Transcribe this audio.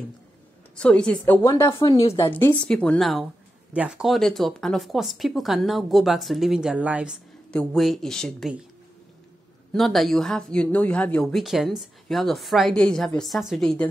So it is a wonderful news that these people now, they have called it up, and of course, people can now go back to living their lives the way it should be. Not that you have your weekends, you have your Fridays, you have your Saturday, then.